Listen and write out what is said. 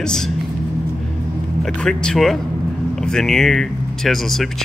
A quick tour of the new Tesla Supercharger.